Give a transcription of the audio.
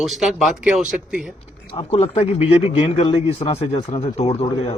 अफसोसनाक बात क्या हो सकती है? आपको लगता है कि बीजेपी गेन कर लेगी इस तरह से, जिस तरह से तोड़ तोड़ के?